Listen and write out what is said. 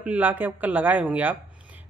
ला के आपका लगाए होंगे आप।